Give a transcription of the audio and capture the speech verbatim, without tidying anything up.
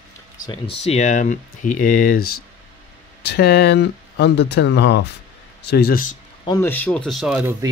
So in C M, he is ten, under ten and a half. So he's just on the shorter side of the